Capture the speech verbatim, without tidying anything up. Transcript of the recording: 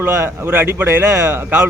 ஒரு அடிப்படையில் காவல்.